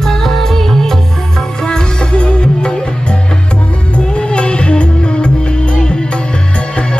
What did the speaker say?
Mari sing janji, janjine kuwi.